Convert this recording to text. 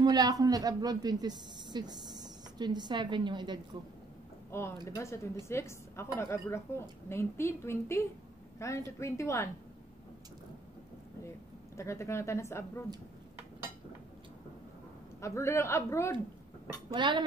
Mula akong nag-abroad, 26, 27 yung edad ko. Oh, di ba sa 26? Ako nag-abroad ako 19, 20, kaya to 21. Tagal-tagal na tayo na sa abroad. Abroad na lang abroad. Wala naman.